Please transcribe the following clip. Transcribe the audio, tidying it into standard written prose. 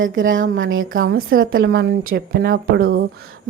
దగ్గర మన యొక్క అవసరతలు మనం చెప్పినప్పుడు.